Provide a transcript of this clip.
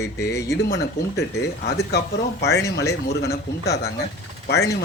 போயிட்டு இடும்பனை கும்பிட்டுட்டு அதுக்கப்புறம் பழனிமலை முருகனை கும்பிட்டாதாங்க பழனிமலை.